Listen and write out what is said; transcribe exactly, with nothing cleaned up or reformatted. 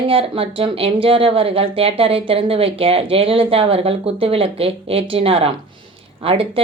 கலைஞர் மற்றும் எம்ஜிஆர் அவர்கள் தியேட்டரை திறந்து வைக்க ஜெயலலிதா அவர்கள் குத்துவிளக்கு ஏற்றினாராம். அடுத்த.